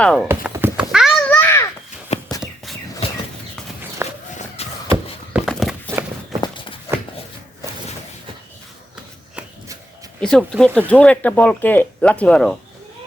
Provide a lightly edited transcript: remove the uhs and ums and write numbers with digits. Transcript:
ইউসুফ, তুমি একটা জোর একটা বলকে লাথি মারো।